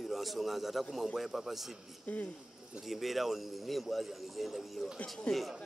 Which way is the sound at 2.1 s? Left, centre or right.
Left.